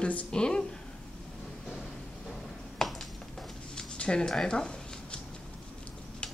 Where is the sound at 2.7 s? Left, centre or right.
Centre.